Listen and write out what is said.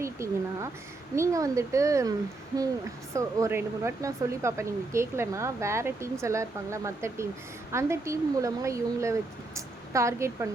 மாறிட்டீங்கன்னா நீங்கள் வந்துட்டு ஸோ ஒரு 2-3 வாட்டி நான் சொல்லி பார்ப்பேன். நீங்கள் கேட்கலன்னா வேறு டீம்ஸ் எல்லாம் இருப்பாங்களா, மற்ற டீம், அந்த டீம் மூலமாக இவங்கள வச்சு டார்கெட்.